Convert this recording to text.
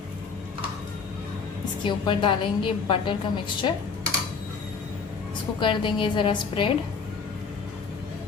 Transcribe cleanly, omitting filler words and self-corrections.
इसके ऊपर डालेंगे बटर का मिक्सचर, इसको कर देंगे ज़रा स्प्रेड।